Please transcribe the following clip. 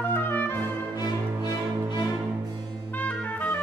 (no speech)